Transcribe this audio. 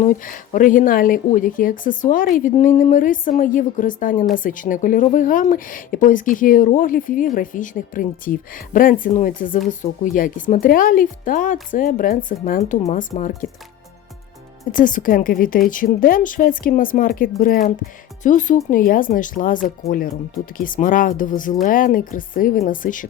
Оригінальний одяг і аксесуари, і відмінними рисами є використання насиченої кольорової гами, японських ієрогліфів і графічних принтів. Бренд цінується за високу якість матеріалів, та це бренд сегменту мас-маркет. Це сукенка від H&M, шведський мас-маркет бренд. Цю сукню я знайшла за кольором. Тут такий смарагдово-зелений, красивий, насичений.